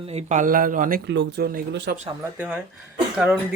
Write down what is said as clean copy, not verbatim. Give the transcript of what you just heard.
এই পার্লার অনেক লোকজন, এগুলো সব সামলাতে হয়, কারণ।